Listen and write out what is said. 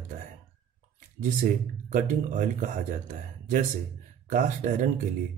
है, जिसे cutting oil कहा जाता है। जैसे कास्ट आयरन के लिए।